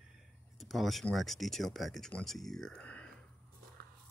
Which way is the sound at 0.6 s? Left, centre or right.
Centre.